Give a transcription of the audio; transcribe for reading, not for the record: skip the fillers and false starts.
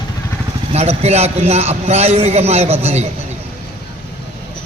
നടപ്പിലാക്കുന്ന അപ്രായോഗികമായ പദ്ധതികൾ.